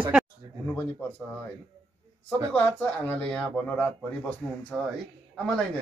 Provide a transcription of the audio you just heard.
हुनु पनि पर्छ, होइन? सबैको हात छ, आमाले यहाँ भन्नु रातभरि बस्नुहुन्छ है। आमालाई।